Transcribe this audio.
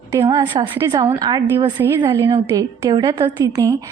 तेव्हा सासरी जाऊन 8 दिवसही झाले नव्हते. तेवढ्यातच तिने.